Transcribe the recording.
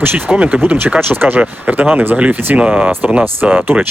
Пишіть в коменти, будемо чекати, що скаже Ердоган і взагалі офіційна сторона з Туреччини.